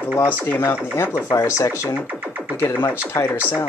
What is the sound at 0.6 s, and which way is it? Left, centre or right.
Chopping, left.